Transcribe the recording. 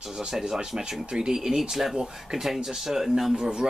As I said, is isometric and 3D. In each level contains a certain number of